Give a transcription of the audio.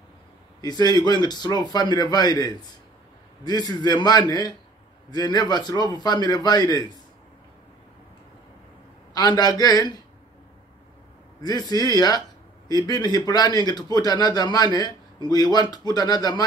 He say he going to solve family violence. This is the money, they never solve family violence. And again, this year, he planning to put another money, ngu he want to put another money.